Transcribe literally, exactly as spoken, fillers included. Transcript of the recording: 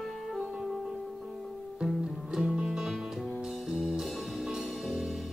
(no speech)